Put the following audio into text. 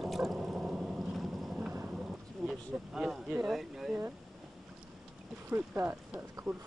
Yeah. The fruit bats, that's called.